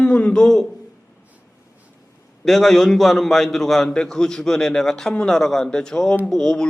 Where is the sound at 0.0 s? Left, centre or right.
Centre.